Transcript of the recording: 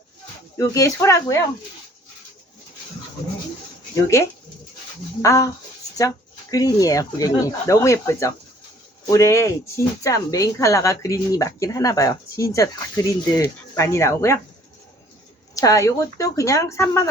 요게 소라고요. 요게 아 진짜 그린이에요, 고객님. 너무 예쁘죠? 올해 진짜 메인 컬러가 그린이 맞긴 하나 봐요. 진짜 다 그린들 많이 나오고요. 자, 요것도 그냥 3만.